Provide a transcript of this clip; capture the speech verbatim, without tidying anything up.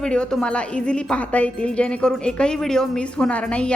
Video तुम्हाला easily पाहता येतील, जेणेकरून एकही व्हिडिओ मिस होणार नाही.